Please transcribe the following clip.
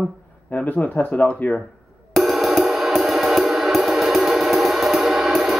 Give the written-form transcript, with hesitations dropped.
And I'm just going to test it out here.